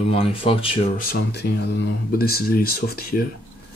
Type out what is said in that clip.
Manufacturer or something, I don't know, but this is really soft here.